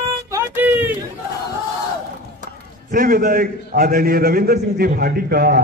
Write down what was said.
से विधायक आदरणीय रविंद्र सिंह जी भाटी का।